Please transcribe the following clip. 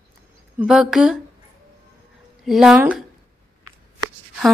Bug, lung.